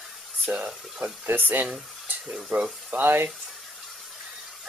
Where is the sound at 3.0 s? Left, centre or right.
Right.